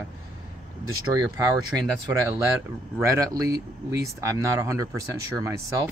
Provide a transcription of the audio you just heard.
destroy your powertrain. That's what I read at least. I'm not 100% sure myself.